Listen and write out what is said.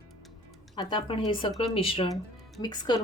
आता आपण हे सगळं मिश्रण मिक्स करून.